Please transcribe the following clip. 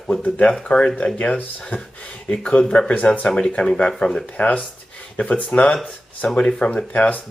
With the Death card, I guess, it could represent somebody coming back from the past. If it's not somebody from the past,